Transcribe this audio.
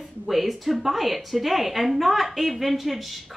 Ways to buy it today and not a vintage